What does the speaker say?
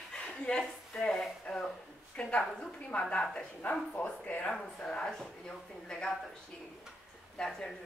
Este, când am văzut prima dată și n-am fost, că eram în Sălaj, eu fiind legată și de acel